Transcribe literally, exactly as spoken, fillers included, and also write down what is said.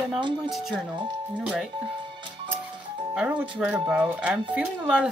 And now I'm going to journal. I'm gonna write. I don't know what to write about. I'm feeling a lot of